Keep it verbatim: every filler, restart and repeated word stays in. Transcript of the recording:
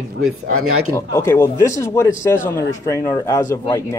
With, I mean, I can. Okay, well, this is what it says on the restraining order as of right now.